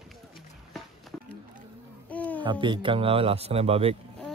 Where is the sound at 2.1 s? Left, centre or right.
Centre.